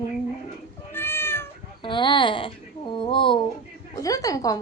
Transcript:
হ্যাঁ, ও ওই জন্য তো আমি কম।